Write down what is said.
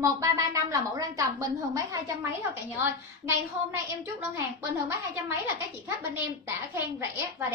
1335 là mẫu đang cầm, bình thường bán 200 mấy thôi cả nhà ơi. Ngày hôm nay em chốt đơn hàng, bình thường bán 200 mấy là các chị khách bên em đã khen rẻ và đẹp.